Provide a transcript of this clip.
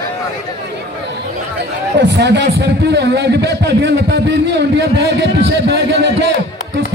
اوہ ساڈا سر پیڑ ہون لگ پیا، تہاڈیاں لتاں پیڑ نہیں ہوندیاں۔ بہہ کے پچھے بہہ کے ویکھو۔